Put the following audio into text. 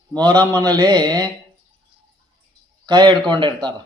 ಮೊಹರಮ್ಮನಲ್ಲಿ ಕೈ ಹಿಡ್ಕೊಂಡಿರ್ತಾರೆ.